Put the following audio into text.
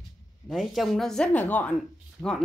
Đấy, trông nó rất là gọn, gọn.